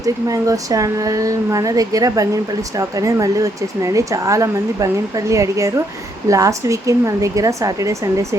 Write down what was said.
Mangoes channel. మన దగ్గర Banganapalli stock అనేది మళ్ళీ వచ్చేసిందండి. చాలామంది బంగినపల్లి అడిగారు. లాస్ట్ వీకెండ్ మన దగ్గర సాటర్డే సండే.